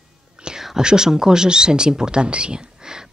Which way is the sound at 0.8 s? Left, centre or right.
Right.